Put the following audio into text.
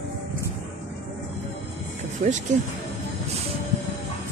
Кафешки.